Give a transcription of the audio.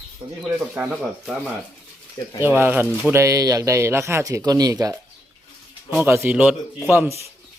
ตอนนี้ผู้ใดต้องการเขาก็สามารถเฮ็ดให้ แต่ว่าคันผู้ใดอยากได้ราคาถูกกว่านี้ก็เฮาก็สิลดความ